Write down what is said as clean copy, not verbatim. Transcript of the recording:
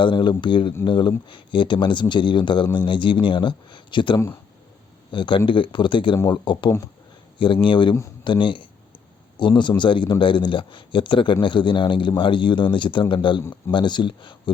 യാതനകളും പീഡനങ്ങളും ഏറ്റ മനസ്സും ശരീരവും തകർന്ന നജീബിനെയാണ് ചിത്രം കണ്ട് പുറത്തേക്കിറങ്ങുമ്പോൾ ഒപ്പം ഇറങ്ങിയവരും തന്നെ ഒന്നും സംസാരിക്കുന്നുണ്ടായിരുന്നില്ല. എത്ര കഠിനഹൃദയനാണെങ്കിലും ആടുജീവിതം എന്ന ചിത്രം കണ്ടാൽ മനസ്സിൽ.